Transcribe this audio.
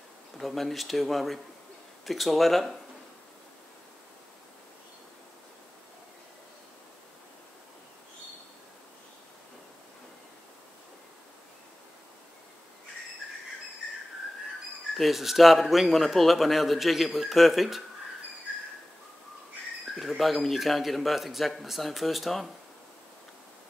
But I've managed to fix all that up. There's the starboard wing. When I pulled that one out of the jig, it was perfect. It's a bit of a bugger when you can't get them both exactly the same first time.